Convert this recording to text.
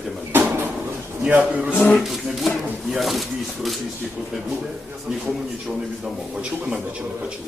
Мене. Ніякої Росії тут не буде, ніяких військ російських тут не буде, нікому нічого не віддамо. Почули мене чи не почули?